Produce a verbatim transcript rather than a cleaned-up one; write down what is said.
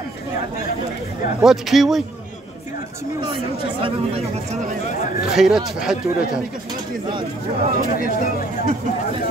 وهاد كيوي الخيرات في حد ولا.